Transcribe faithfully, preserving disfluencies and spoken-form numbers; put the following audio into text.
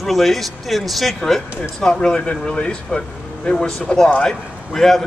Released in secret. It's not really been released, but it was supplied. We have